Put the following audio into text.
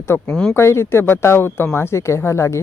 તો હું કઈ રીતે બતાવું? તો માસી કહેવા લાગી.